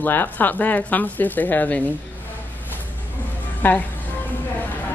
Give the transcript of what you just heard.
Laptop bags. I'm gonna see if they have any. Hi.